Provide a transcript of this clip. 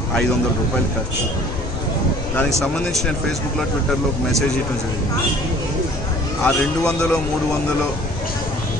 500 రూపాయలు ఖర్చు. దానికి సంబంధించి నేను ఫేస్బుక్లో, ట్విట్టర్లో ఒక మెసేజ్ ఇవ్వడం జరిగింది. ఆ 200 300.